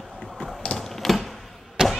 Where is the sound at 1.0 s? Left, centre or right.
Centre.